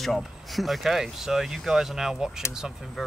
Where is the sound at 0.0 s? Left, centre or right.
Centre.